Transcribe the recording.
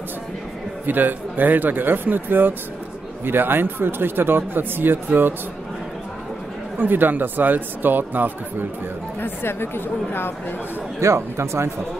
Wie der Behälter geöffnet wird, wie der Einfülltrichter dort platziert wird und wie dann das Salz dort nachgefüllt wird. Das ist ja wirklich unglaublich. Ja, und ganz einfach.